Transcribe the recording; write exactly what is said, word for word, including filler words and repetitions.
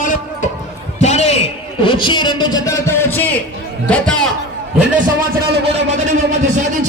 తానే వచ్చి రెండు జతలతో వచ్చి గత రెండు సంవత్సరాలు కూడా మొదటి బహుమతి సాధించి.